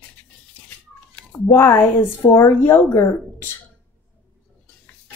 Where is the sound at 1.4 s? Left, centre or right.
Left.